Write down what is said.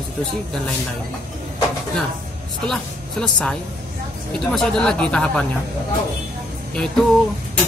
Konstitusi, dan lain-lain. Nah, setelah selesai, itu masih ada lagi tahapannya, yaitu.